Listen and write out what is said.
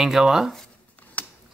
Angela.